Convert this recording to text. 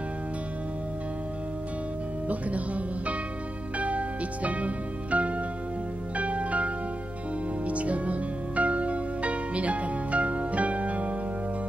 僕の方を一度も一度も見なかった。